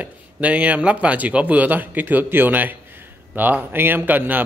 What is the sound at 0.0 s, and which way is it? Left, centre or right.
Speech, right.